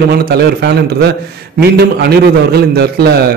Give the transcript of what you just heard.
தலைவர் ஃபேன்ன்றதை மீண்டும் அனிருத் அவர்கள் இந்த இடத்துல.